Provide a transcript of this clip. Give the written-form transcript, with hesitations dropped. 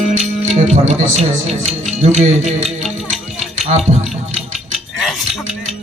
એક ફરમાઈશ છે, જો કે આપ.